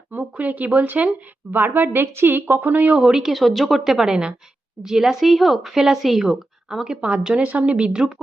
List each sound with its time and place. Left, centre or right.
0.1 s a woman's voice: right
2.9 s speech: centre